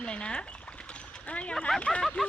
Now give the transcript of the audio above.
เลยนะ ยังอ้าปากอยู่